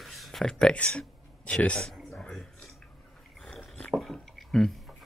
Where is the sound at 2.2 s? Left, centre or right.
Centre.